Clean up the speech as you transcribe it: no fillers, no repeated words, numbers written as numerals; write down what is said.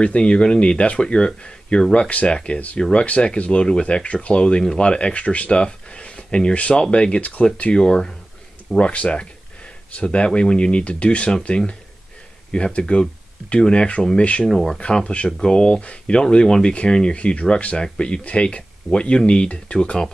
Everything you're going to need. That's what your rucksack is. Your rucksack is loaded with extra clothing, a lot of extra stuff, and your assault bag gets clipped to your rucksack. So that way when you need to do something, you have to go do an actual mission or accomplish a goal. You don't really want to be carrying your huge rucksack, but you take what you need to accomplish.